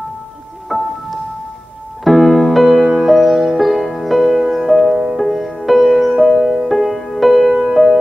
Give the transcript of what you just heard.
(no speech)